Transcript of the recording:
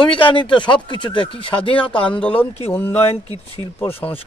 ভূমিকা নিত সব কিছুতে, কি স্বাধীনতা আন্দোলন, কি উন্নয়ন, কি শিল্প সংস্কৃতি।